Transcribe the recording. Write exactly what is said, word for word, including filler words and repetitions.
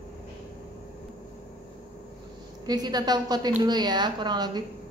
Oke, kita top coatin dulu ya, kurang lebih.